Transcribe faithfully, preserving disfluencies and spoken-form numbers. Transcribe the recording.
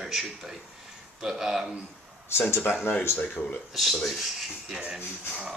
It should be. But um, Centre back nose, they call it, I believe. Yeah, and I,